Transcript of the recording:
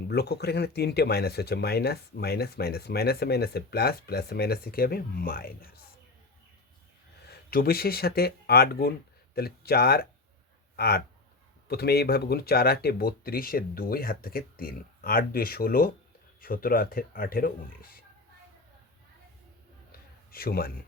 লক্ষ্য করে এখানে তিনটে মাইনাস হচ্ছে, minus minus minus, মাইনাসে মাইনাসে প্লাস, প্লাসে মাইনাসে কী হবে? মাইনাস। 24-এর সাথে 8 গুণ, তাহলে 4 8, প্রথমে এইভাবে গুণ, 4 8-এ 32-এ 2, হাত থেকে 3, 8 2 16, 17 18 19 সমান।